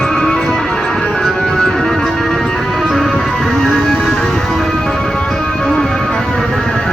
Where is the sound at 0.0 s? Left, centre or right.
Centre.